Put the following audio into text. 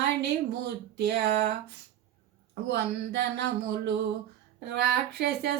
మణిముత్య వందనములు. రాక్షస.